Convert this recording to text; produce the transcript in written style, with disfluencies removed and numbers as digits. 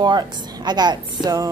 Forks. I got some.